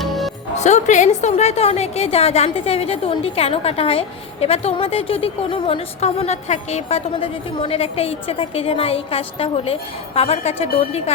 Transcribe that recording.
So friends, তোমরা হয়তো অনেকে জানতে চাইবে যে দণ্ডি কেন কাটা হয়। এবার তোমাদের যদি কোনো মনস্কামনা থাকে বা তোমাদের যদি মনের একটা ইচ্ছে থাকে যে না, এই কাজটা হলে বাবার কাছে দণ্ডি।